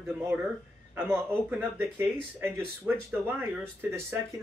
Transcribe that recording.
The motor. I'm going to open up the case and just switch the wires to the second.